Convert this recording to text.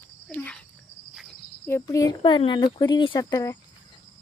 எப்படி இருக்கு பாருங்க அந்த குருவி சத்தரை.